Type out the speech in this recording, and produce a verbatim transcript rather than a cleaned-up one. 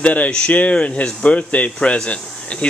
That I share in his birthday present. And he's